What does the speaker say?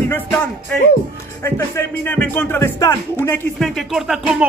Y no están, ey. Este es Eminem en contra de Stan, un X-Men que corta como